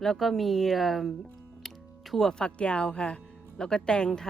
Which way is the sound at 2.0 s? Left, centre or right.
Centre.